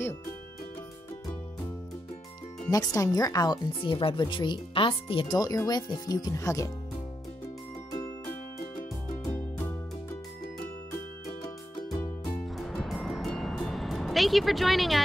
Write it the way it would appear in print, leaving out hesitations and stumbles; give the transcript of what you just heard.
Next time you're out and see a redwood tree, ask the adult you're with if you can hug it. Thank you for joining us.